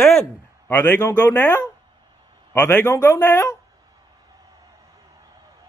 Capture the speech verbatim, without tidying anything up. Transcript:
Are they gonna go now? Are they gonna go now?